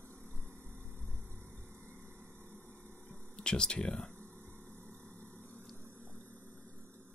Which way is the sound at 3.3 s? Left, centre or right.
Centre.